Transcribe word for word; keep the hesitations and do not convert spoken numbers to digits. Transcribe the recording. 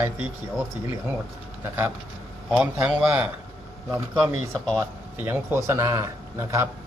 สีเขียวสีเหลืองหมดนะครับ พร้อมทั้งว่า เราก็มีสปอตเสียงโฆษณานะครับ